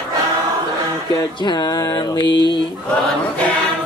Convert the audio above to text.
គច្ឆាមិ។